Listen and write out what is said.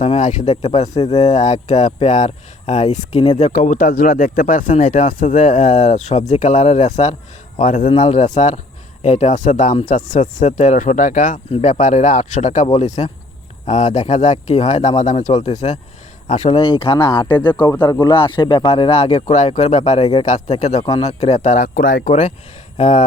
আমি এসে দেখতে পাচ্ছি যে এক পেয়ার স্কিনে যে কবুতর জোড়া দেখতে পাচ্ছেন, এটা হচ্ছে যে সবজি কালারের racer, original racer. এটা হচ্ছে দাম চাচ্ছে হচ্ছে 1300 টাকা, ব্যাপারীরা 800 টাকা বলেছে। দেখা যাক কি হয়, দামাদামি চলতেছে। আসলে এখানে হাটে যে কবুতরগুলো আসে ব্যাপারীরা আগে ক্রয় করে, ব্যাপারীদের কাছ থেকে যখন ক্রেতারা ক্রয় করে।